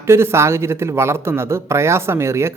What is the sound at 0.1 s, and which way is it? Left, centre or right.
A man's voice, right.